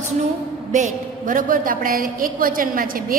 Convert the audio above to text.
નું બેટ, બરોબર? તો આપણે એક વચનમાં છે.